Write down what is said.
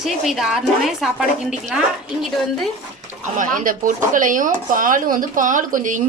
இப்போ இது ஆறுனோடனே சாப்பாடு கிண்டிக்கலாம். இங்கிட்டு வந்து ஆமாம், இந்த பொட்டுக்களையும் பாலும் வந்து பால் கொஞ்சம்.